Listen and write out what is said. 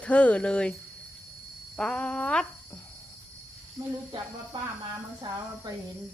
เธอเลย ป๊าด ไม่รู้จักว่าป้ามาเมื่อเช้าไปเห็น